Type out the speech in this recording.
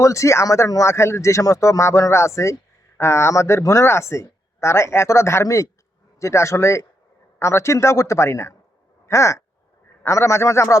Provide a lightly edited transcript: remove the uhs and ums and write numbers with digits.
বলছি আমাদের নোয়াখালীর যে সমস্ত মা বোনেরা আছে, আমাদের বোনেরা আছে, তারা এতটা ধার্মিক যেটা আসলে আমরা চিন্তাও করতে পারি না। হ্যাঁ, আমরা মাঝে মাঝে আমরা।